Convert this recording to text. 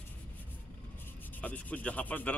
अब इसको जहाँ पर दर्द।